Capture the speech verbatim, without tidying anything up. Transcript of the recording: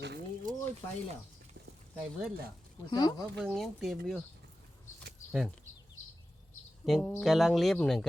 นี่โอ้ยไปแล้ว ไก่เบิดแล้วผู้สาวเขาเบิ่งยังเต็มอยู่ นั่น ยังกำลังเล็บนั่น